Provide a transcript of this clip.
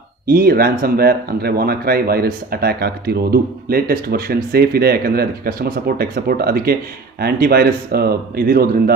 ಈ ರ್ಯಾನ್ಸಮ್ವೇರ್ ಅಂದರೆ ವಾನಾಕ್ರೈ virus attack ಆಗ್ತಿರೋದು. Latest version safe ಇದೆ, ಯಾಕಂದರೆ ಅದಕ್ಕೆ customer support, tech support, ಅದಕ್ಕೆ ಆ್ಯಂಟಿವೈರಸ್ ಇದಿರೋದ್ರಿಂದ.